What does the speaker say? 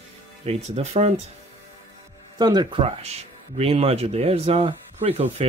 Straight to the front. Thunder Crash, Green Majo de Erza, Prickle.